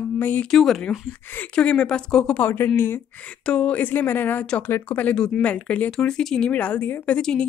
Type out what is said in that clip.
मैं ये क्यों कर रही हूँ? क्योंकि मेरे पास कोको पाउडर नहीं है, तो इसलिए मैंने ना चॉकलेट को पहले दूध में मेल्ट कर लिया, थोड़ी सी चीनी भी डाल दी है। वैसे चीनी।